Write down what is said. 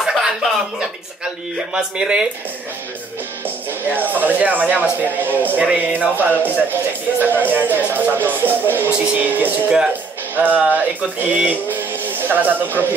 Sekali, cantik sekali Mas Mere. Ya, vokalisnya namanya Mas Mere. Mere Noval, bisa dicek di Instagramnya, dia salah satu musisi, dia juga ikut di salah satu grup.